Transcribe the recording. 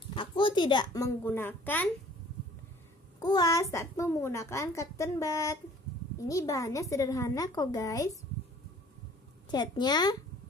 Aku tidak menggunakan kuas, tapi menggunakan cotton bud. Ini bahannya sederhana kok guys. Catnya.